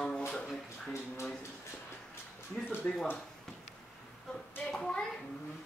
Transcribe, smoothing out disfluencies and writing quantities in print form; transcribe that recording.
Ones that make crazy noises. Use the big one. The big one? Mm-hmm.